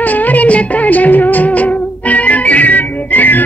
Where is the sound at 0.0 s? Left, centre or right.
Left.